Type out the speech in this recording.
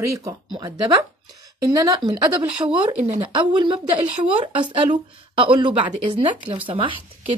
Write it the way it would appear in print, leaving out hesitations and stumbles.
طريقة مؤدبة، إن أنا من أدب الحوار إن أنا أول ما أبدأ الحوار أسأله، أقول له بعد إذنك لو سمحت كده.